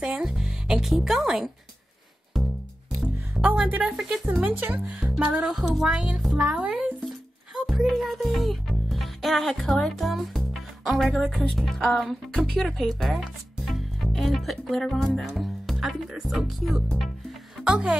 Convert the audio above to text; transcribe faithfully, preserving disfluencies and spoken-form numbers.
In and keep going. Oh, and did I forget to mention my little Hawaiian flowers? How pretty are they? And I had colored them on regular um, computer paper and put glitter on them. I think they're so cute. Okay.